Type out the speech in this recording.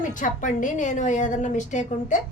మీరు చెప్పండి, నేను ఏదన్నా మిస్టేక్ ఉంటే.